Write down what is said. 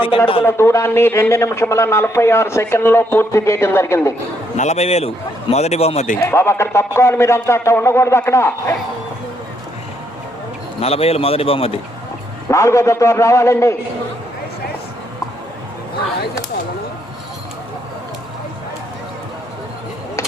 అడుగుల దూరాన్ని 2 నిమిషముల 46 సెకండ్లో పూర్తి చేయడం జరిగింది. 40,000 మొదటి బహుమతి. బాబు అక్కడ తప్పుకోవాలి, మీరంతా అట్లా ఉండకూడదు అక్కడ. 40,000 మొదటి బహుమతి. నాలుగో జత వారు రావాలండి.